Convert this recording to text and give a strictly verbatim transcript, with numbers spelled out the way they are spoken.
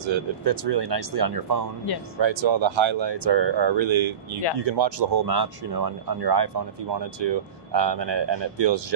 It, it fits really nicely on your phone, Yes. right? So all the highlights are, are really, you, Yeah. you can watch the whole match, you know, on, on your iPhone if you wanted to, um, and it, and it feels